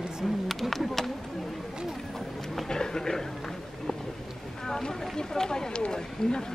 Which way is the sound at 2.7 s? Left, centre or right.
Centre.